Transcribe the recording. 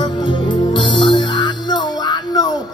Honey, I know, I know.